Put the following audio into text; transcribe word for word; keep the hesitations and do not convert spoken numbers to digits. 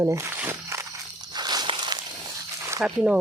นี่ พาพี่น้อง